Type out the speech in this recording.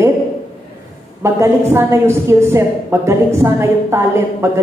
Magaling sana yung skill set, magaling sana yung talent, magaling.